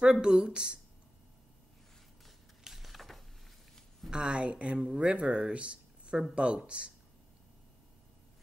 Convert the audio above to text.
For boots. I am rivers for boats.